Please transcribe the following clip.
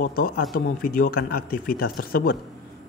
Foto atau memvideokan aktivitas tersebut.